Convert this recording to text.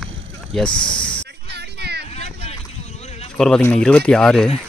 S, score பார்த்தீங்கன்னா 26.